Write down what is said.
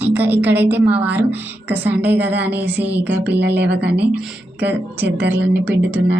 ఇక ఇక్కడైతే మా వారు ఇక సండే కదా అనేసి ఇక పిల్లలు లేవగానే ఇక చెద్దర్లన్నీ పిండుతున్నాడు.